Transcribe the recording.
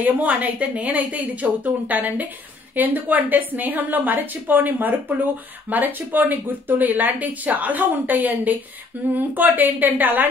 అని అయితే నేనైతే ఇది చెబుతూ ఉంటానండి. ఎందుకు అంటే స్నేహంలో మరచిపోని మరుపులు, మరచిపోని గుర్తులు ఇలాంటివి చాలా ఉంటాయండి. ఇంకోటి ఏంటంటే అలాంటి